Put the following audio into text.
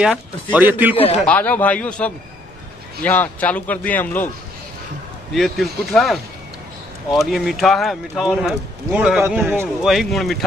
और ये तिलकुट है। आ जाओ भाइयों सब, यहाँ चालू कर दिए हम लोग। ये तिलकुट है और ये मीठा है, मीठा और है गुड़ है, गुड़, वही गुड़ मीठा।